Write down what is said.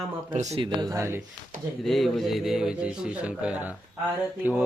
प्रसिद्ध झाले. जय देव जय देव जय शिवशंकरा. आरती.